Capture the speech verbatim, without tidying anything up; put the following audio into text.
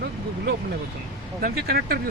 గూగుల్లో ఓపెన్ అయిపోతుంది. దానికి కనెక్టర్.